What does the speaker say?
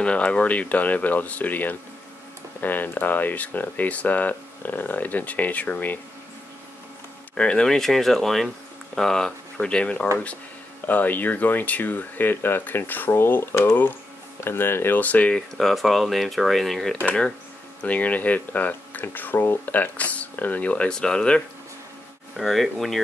I've already done it, but I'll just do it again. And you're just gonna paste that, and it didn't change for me. Alright, and then when you change that line for daemon args, you're going to hit Control O, and then it'll say file name to write, and then you hit enter, and then you're gonna hit Control X, and then you'll exit out of there. Alright, when you're